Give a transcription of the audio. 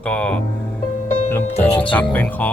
ก็ ลำโพงครับเป็นของ